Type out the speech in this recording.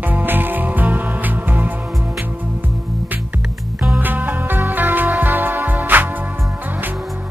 (no speech)